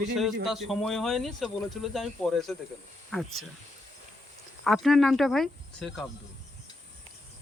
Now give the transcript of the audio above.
সে তার সময় হয়নি, সে বলেছিল যে আমি পরে এসে দেখে নেবো। আচ্ছা, আপনার নামটা ভাই? শেখ আব্দুল।